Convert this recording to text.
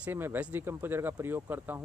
मैं waste decomposer का प्रयोग करता हूँ।